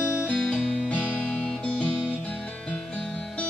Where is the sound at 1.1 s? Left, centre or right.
Left.